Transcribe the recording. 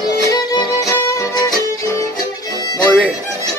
Muy bien.